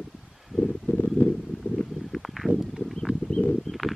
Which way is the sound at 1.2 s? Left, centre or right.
Left.